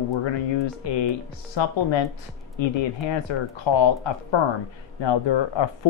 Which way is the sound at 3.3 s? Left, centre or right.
Left.